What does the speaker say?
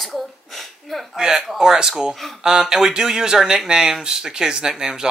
School. Yeah, or at school. And we do use our nicknames, the kids' nicknames.